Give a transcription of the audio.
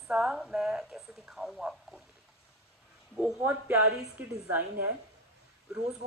सा मैं कैसे दिखाऊं आपको, ये देखो बहुत प्यारी इसकी डिज़ाइन है, रोज़।